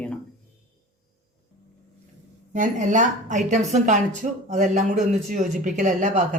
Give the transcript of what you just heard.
ഞാൻ എല്ലാ ഐറ്റംസും കാണിച്ചു. അതെല്ലാം കൂടി ഒന്നിച്ച് യോജിപ്പിക്കലല്ല.